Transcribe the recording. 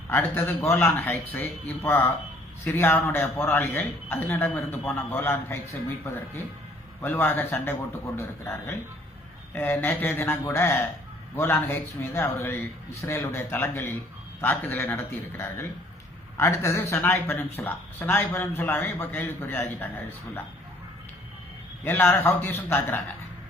அடுத்தது Golan heights. இப்போ சிரியாவினுடைய போராளிகள் அதனிடமிருந்து போன கோலான் ஹைட்ஸை மீட்பதற்கு வலுவாக சண்டை போட்டு கொண்டு இருக்கிறார்கள். நேற்றைய தினம் கூட கோலான் ஹைட்ஸ் மீது அவர்கள் இஸ்ரேலுடைய தளங்களில் தாக்குதலை நடத்தி இருக்கிறார்கள். அடுத்தது செனாய் பெனின்சுலா. செனாய் பெனின்சுலாவை இப்போ கேள்விக்குறியாக்கிட்டாங்க ஹிஸ்புல்லா. எல்லாரும் ஹவுத்தீஸும் தாக்குறாங்க.